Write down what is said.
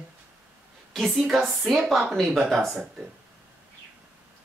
किसी का शेप आप नहीं बता सकते।